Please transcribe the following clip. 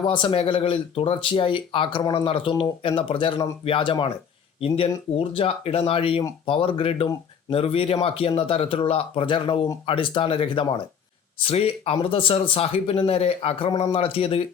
ജനവാസ മേഖലകളിൽ തുടർച്ചയായി ആക്രമണം നടത്തുന്നു എന്ന പ്രചരണം വ്യാജമാണ്. ഇന്ത്യൻ ഊർജ ഇടനാഴിയും പവർ ഗ്രിഡും നിർവീര്യമാക്കിയെന്ന തരത്തിലുള്ള പ്രചരണവും അടിസ്ഥാനരഹിതമാണ്. ശ്രീ അമൃത്സർ സാഹിബിന് നേരെ ആക്രമണം നടത്തിയത്.